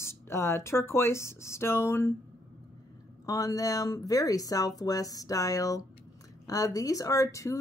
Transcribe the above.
turquoise stone on them, very Southwest style. These are